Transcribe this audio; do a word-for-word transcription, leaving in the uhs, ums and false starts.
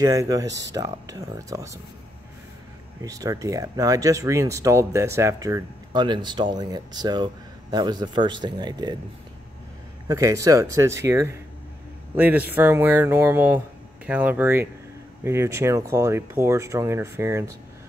J I Go has stopped. Oh, that's awesome. Restart the app. Now, I just reinstalled this after uninstalling it, so that was the first thing I did. Okay, so it says here, latest firmware, normal, calibrate, radio channel quality poor, strong interference.